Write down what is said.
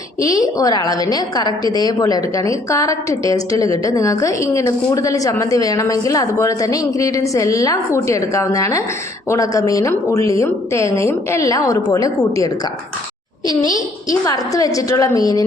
ഈ ഒരളവിന് കറക്റ്റ് ഇതേപോലെ എടുക്കുകയാണെങ്കിൽ കറക്റ്റ് ടേസ്റ്റിൽ കിട്ടും. നിങ്ങൾക്ക് ഇങ്ങനെ കൂടുതൽ ചമ്മന്തി വേണമെങ്കിൽ അതുപോലെ തന്നെ ഇൻഗ്രീഡിയൻസ് എല്ലാം കൂട്ടിയെടുക്കാവുന്നതാണ്. ഉണക്കമീനും ഉള്ളിയും തേങ്ങയും എല്ലാം ഒരുപോലെ കൂട്ടിയെടുക്കാം. ഇനി ഈ വറുത്ത് വെച്ചിട്ടുള്ള മീനിനെ